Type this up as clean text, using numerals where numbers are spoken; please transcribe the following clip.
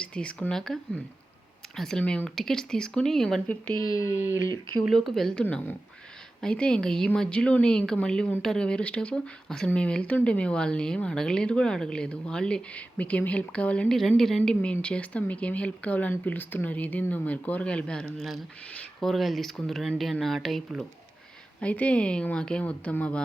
తీసుకున్నాక అసలు మేము టికెట్స్ తీసుకుని 150 క్యూలోకి వెళ్తున్నాము. అయితే ఇంకా ఈ మధ్యలోనే ఇంకా మళ్ళీ ఉంటారు వేరే స్టాఫ్. అసలు మేము వెళ్తుంటే మేము వాళ్ళని ఏం అడగలేదు కూడా అడగలేదు. వాళ్ళే మీకేం హెల్ప్ కావాలండి, రండి రండి మేము చేస్తాం, మీకేం హెల్ప్ కావాలని పిలుస్తున్నారు. ఇదేందో మరి కూరగాయల బేరంలాగా, కూరగాయలు తీసుకుందరు రండి అన్న ఆ టైపులో. అయితే మాకేం వద్దమ్మా.